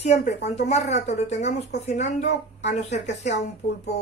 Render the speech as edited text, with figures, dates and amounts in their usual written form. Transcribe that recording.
Siempre, cuanto más rato lo tengamos cocinando, a no ser que sea un pulpo